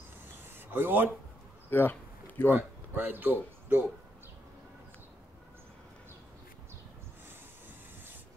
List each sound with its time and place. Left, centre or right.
0.6 s speech: right
1.7 s a sound: left
2.5 s speech: right